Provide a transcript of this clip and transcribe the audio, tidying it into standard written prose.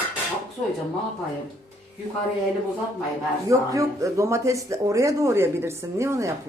Çabuk soyacağım, ne yapayım? Yukarıya elimi uzatmayayım her saniye. Yok yok, domates oraya doğrayabilirsin. Niye onu yapıyorsun?